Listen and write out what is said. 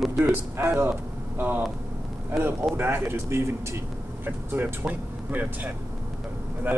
What we can do is add up all the back edges leaving T. Okay? So we have 20 and we have 10, and that